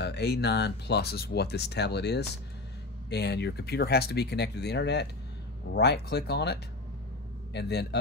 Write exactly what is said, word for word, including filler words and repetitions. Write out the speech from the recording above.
Uh, A nine Plus is what this tablet is, and your computer has to be connected to the internet. Right click on it and then